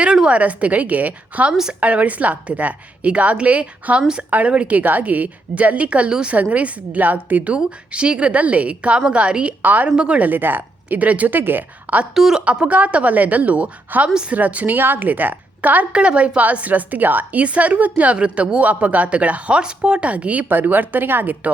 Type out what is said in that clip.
ತೆರಳುವ ರಸ್ತೆಗಳಿಗೆ ಹಂಪ್ಸ್ ಅಳವಡಿಸಲಾಗ್ತಿದೆ. ಈಗಾಗಲೇ ಹಂಪ್ಸ್ ಅಳವಡಿಕೆಗಾಗಿ ಜಲ್ಲಿಕಲ್ಲು ಸಂಗ್ರಹಿಸಲಾಗ್ತಿದ್ದು, ಶೀಘ್ರದಲ್ಲೇ ಕಾಮಗಾರಿ ಆರಂಭಗೊಳ್ಳಲಿದೆ. ಇದರ ಜೊತೆಗೆ ಅತ್ತೂರು ಅಪಘಾತ ವಲಯದಲ್ಲೂ ಹಂಪ್ಸ್ ರಚನೆಯಾಗಲಿದೆ. ಕಾರ್ಕಳ ಬೈಪಾಸ್ ರಸ್ತೆಯ ಈ ಸರ್ವಜ್ಞ ವೃತ್ತವು ಅಪಘಾತಗಳ ಹಾಟ್ಸ್ಪಾಟ್ ಆಗಿ ಪರಿವರ್ತನೆಯಾಗಿತ್ತು.